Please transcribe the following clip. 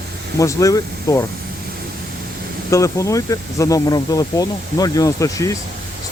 Можливий торг. Телефонуйте за номером телефону 096.